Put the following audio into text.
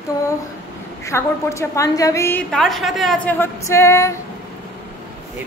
তো সাগর পড়ছে পাঞ্জাবি, তার সাথে আছে হচ্ছে।